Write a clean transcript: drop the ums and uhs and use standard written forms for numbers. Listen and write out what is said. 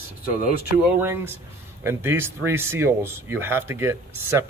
So those two O-rings and these three seals you have to get separate.